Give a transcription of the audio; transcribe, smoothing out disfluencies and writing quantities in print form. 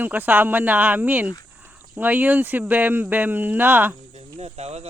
Yung kasama namin. Ngayon si Bembem na. Bem na, tawa.